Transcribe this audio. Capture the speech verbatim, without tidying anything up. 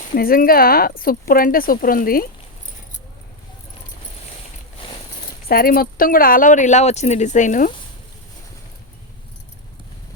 నిజంగా సూపర్ అంటే సూపర్ ఉంది. శారీ మొత్తం కూడా ఆల్ ఓవర్ ఇలా వచ్చింది డిజైను.